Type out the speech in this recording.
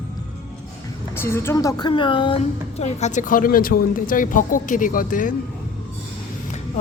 지수 좀 더 크면 저기 같이 걸으면 좋은데 저기 벚꽃길이거든.